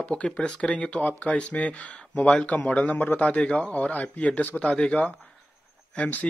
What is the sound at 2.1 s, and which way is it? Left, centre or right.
Speech, centre.